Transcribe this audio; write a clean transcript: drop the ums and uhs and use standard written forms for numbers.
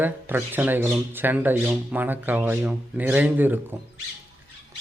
பிரச்சனைகளும் சண்டையும் மனக்கவலையும் நிறைந்து இருக்கும்.